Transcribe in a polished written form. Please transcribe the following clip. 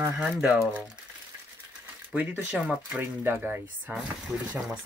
Handle. Pwede to siyang maprinda, guys, ha? Pwede siyang.